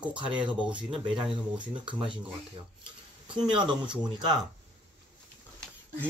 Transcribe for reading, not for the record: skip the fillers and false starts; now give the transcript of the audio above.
카레에서 먹을 수 있는, 매장에서 먹을 수 있는 그 맛인 것 같아요. 풍미가 너무 좋으니까.